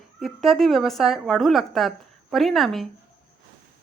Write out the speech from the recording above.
इत्यादी व्यवसाय वाढू लागतात. परिणामी.